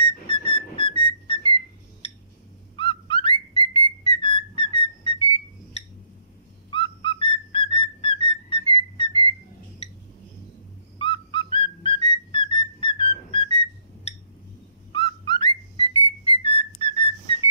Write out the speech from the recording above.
(no speech)